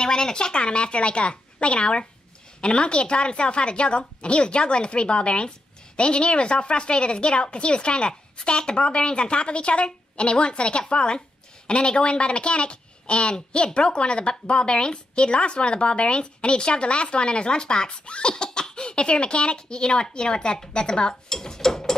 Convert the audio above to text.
They went in to check on him after like an hour. And the monkey had taught himself how to juggle, and he was juggling the three ball bearings. The engineer was all frustrated as get out because he was trying to stack the ball bearings on top of each other, and they wouldn't, so they kept falling. And then they go in by the mechanic, and he had broke one of the ball bearings. He had lost one of the ball bearings, and he'd shoved the last one in his lunchbox. If you're a mechanic, you know what that's about.